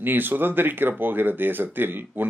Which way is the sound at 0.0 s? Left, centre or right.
Right.